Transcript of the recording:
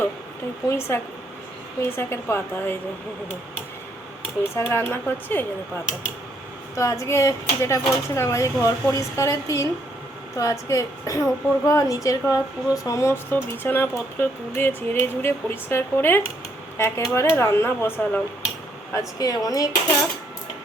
এটা পুঁই শাক, পুঁই শাকের পাতা, এই যে পুঁই শাক রান্না করছি, এই জন্য পাতা। তো আজকে যেটা বলছিলাম, আজকে ঘর পরিষ্কারের দিন। তো আজকে ওপর ঘর নিচের ঘর পুরো সমস্ত বিছানাপত্র তুলে ঝেড়ে ঝুড়ে পরিষ্কার করে একেবারে রান্না বসালাম। আজকে অনেকটা।